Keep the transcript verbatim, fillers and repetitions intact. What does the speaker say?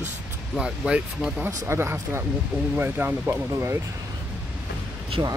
Just like wait for my bus. I don't have to like walk all the way down the bottom of the road. Do you know what